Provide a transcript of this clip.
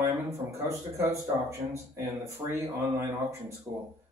Wyman from Coast to Coast Auctions and the free online auction school.